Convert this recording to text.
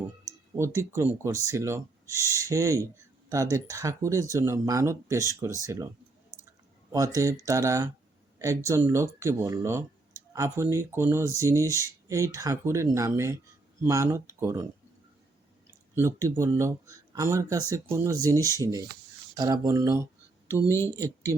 অতিক্রম করছিল, সেই তাদের ঠাকুরের জন্য মানত পেশ করেছিল। অতএব তারা একজন লোককে বলল, আপনি কোনো জিনিস এই ঠাকুরের নামে মানত করুন। লোকটি বলল, আমার কাছে কোনো জিনিসই নেই। তারা বলল, তুমি একটি।